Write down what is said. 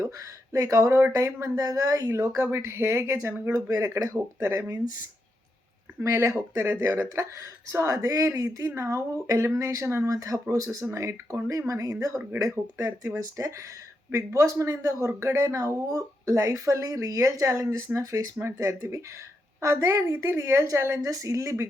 Like ಅವ್ರವ್ರ time ಬಂದಾಗ ಈ ಲೋಕ ಬಿಟ್ಟು ಹೇಗೆ ಜನಗಳು ಬೇರೆ ಕಡೆ ಹೋಗ್ತಾರೆ, ಮೀನ್ಸ್ ಮೇಲೆ ಹೋಗ್ತಾರೆ ದೇವ್ರ ಹತ್ರ. ಸೊ ಅದೇ ರೀತಿ ನಾವು ಎಲಿಮಿನೇಷನ್ ಅನ್ನುವಂತಹ ಪ್ರೋಸೆಸನ್ನು ಇಟ್ಕೊಂಡು ಈ ಮನೆಯಿಂದ ಹೊರಗಡೆ ಹೋಗ್ತಾ ಇರ್ತೀವಷ್ಟೇ. ಬಿಗ್ ಬಾಸ್ ಮನೆಯಿಂದ ಹೊರಗಡೆ ನಾವು ಲೈಫಲ್ಲಿ ರಿಯಲ್ ಚಾಲೆಂಜಸ್ನ ಫೇಸ್ ಮಾಡ್ತಾ ಇರ್ತೀವಿ. ಅದೇ ರೀತಿ ರಿಯಲ್ ಚಾಲೆಂಜಸ್ ಇಲ್ಲಿ ಬಿಗ್.